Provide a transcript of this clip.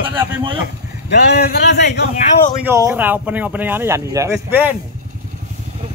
Tadi HP moyo. Terus kok ngamuk engko. Kira opening-openingane ya nih. Wis ben.